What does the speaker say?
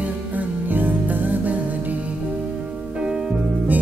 Yang abadi.